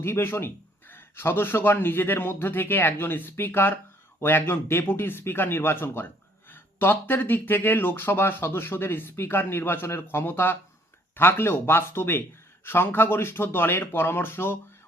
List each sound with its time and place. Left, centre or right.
0.0 s speech: left